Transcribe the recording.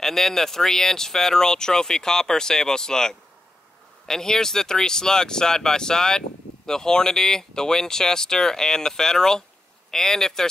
And then the 3-inch Federal Trophy Copper Sabot slug. And here's the three slugs side by side, the Hornady, the Winchester, and the Federal. And if they're